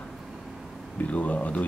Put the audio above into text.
Below, although.